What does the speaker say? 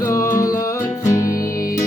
Золоті.